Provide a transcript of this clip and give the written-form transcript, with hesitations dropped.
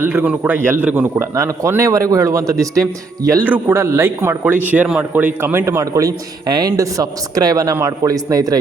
ಎಲ್ರಿಗೂ ಕೂಡ ನಾನು ಕೊನೆವರೆಗೂ ಹೇಳುವಂಥದ್ದಿಷ್ಟೇ, ಎಲ್ಲರೂ ಕೂಡ ಲೈಕ್ ಮಾಡ್ಕೊಳ್ಳಿ, ಶೇರ್ ಮಾಡ್ಕೊಳ್ಳಿ, ಕಮೆಂಟ್ ಮಾಡ್ಕೊಳ್ಳಿ ಆ್ಯಂಡ್ ಸಬ್ಸ್ಕ್ರೈಬನ್ನು ಮಾಡ್ಕೊಳ್ಳಿ ಸ್ನೇಹಿತರೆ.